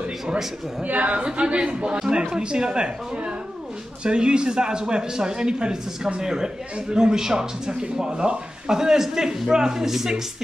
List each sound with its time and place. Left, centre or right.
0.8 s a woman's voice: right
1.2 s a man's voice: right; by 10.2 s centre